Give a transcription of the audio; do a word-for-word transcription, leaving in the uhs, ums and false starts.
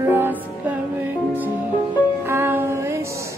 Prosperity. I wish.